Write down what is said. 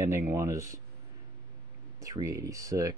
Ending one is 386.